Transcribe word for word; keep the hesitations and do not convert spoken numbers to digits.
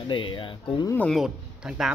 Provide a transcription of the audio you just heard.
Để cúng mùng một tháng tám.